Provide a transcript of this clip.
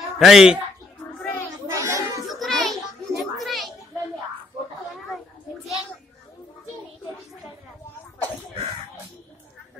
Dai.